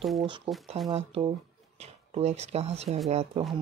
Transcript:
तो वो स्कोप था ना, तो 2x कहाँ से आ गया। तो हम।